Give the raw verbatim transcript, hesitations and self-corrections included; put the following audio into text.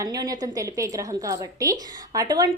అన్యోన్యతను తెలిపే గ్రహం కాబట్టి అటువంటి.